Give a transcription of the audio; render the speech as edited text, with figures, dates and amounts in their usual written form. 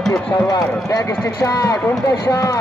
Sarwar back stick shot, उनका shot.